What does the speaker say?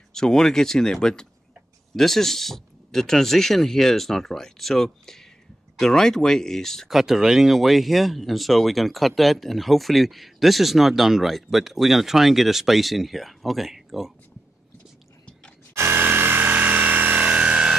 So water gets in there, but the transition here is not right. So the right way is to cut the railing away here, and so we can cut that, and hopefully this is not done right, but we're going to try and get a space in here. Okay, go.